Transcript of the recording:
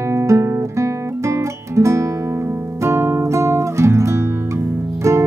(no speech)